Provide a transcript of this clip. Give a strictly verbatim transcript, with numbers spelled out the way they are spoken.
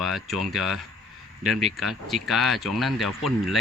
ว่าช่วงเดียว เดือนพฤศจิกาช่วงนั้นเดี๋ยวฝน